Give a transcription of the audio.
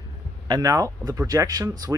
And now the projection switch.